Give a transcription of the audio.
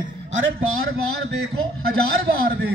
अरे बार बार देखो, हजार बार देखो।